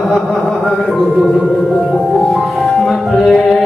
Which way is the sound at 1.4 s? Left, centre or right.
Centre.